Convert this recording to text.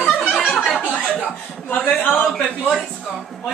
Pepíčko. Ale Pepičko. Borisko.